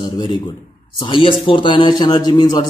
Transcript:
Very good. So highest fourth ionization energy means what is?